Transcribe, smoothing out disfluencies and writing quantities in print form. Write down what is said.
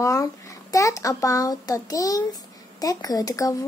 Warn Dad about the things that could go.